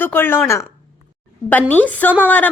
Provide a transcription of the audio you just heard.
ಕೊಳ್ಳೋಣ ಬನ್ನಿ. ಸೋಮವಾರ.